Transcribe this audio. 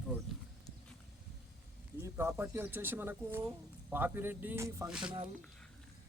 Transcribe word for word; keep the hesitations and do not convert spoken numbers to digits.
Road. ఈ property వచ్చేసి మనకు పాపిరెడ్డి ఫంక్షన్ హాల్.